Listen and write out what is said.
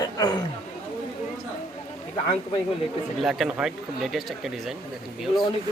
Black and white, খুব latest একটা design দেখেন ভিউয়ার্স।